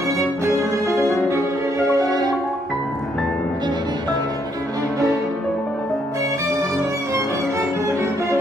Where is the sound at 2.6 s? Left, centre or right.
Centre.